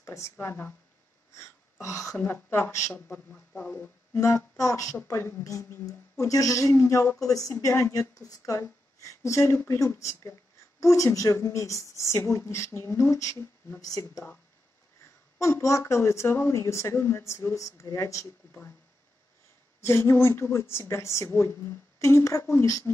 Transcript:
Спросила она. «Ах, Наташа, — бормотал он, — Наташа, полюби меня, удержи меня около себя, не отпускай. Я люблю тебя. Будем же вместе с сегодняшней ночи навсегда». Он плакал и целовал ее соленые от слез горячие губами. «Я не уйду от тебя сегодня, ты не прогонишь меня.